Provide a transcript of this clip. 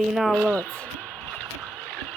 Yine anlamadı.